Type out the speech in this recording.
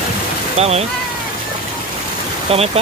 Pa, mami. Pa, mami, pa.